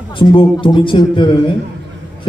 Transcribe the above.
충북 도민체육대회.